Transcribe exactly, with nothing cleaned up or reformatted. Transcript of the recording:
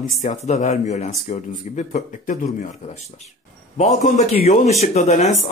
Hissiyatı da vermiyor lens, gördüğünüz gibi pörtlekte durmuyor arkadaşlar. Balkondaki yoğun ışıkta da lens